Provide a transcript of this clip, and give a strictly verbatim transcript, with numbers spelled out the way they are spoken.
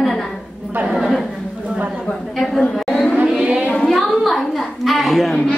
Yam.